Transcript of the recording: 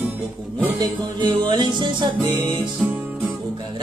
Poco humor te conllevó a la insensatez, tu poca.